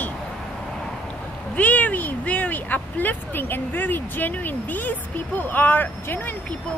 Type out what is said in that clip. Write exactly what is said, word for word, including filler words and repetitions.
Very, very uplifting and very genuine. These people are genuine people.